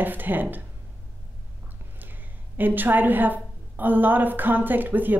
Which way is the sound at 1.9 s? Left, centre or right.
Right.